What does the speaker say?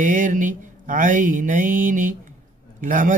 نی، عینین، لام۔